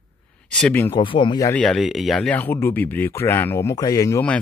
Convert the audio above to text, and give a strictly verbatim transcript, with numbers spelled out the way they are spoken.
Sɛbi nkurɔfoɔ a wɔyare yare yare ahodoɔ bebree koraa no, wɔn koraa yɛnyɛ wɔn.